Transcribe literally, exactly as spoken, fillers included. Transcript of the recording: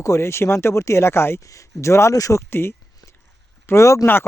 করে সীমান্তবর্তী এলাকায় জোরালো শক্তি প্রয়োগ না।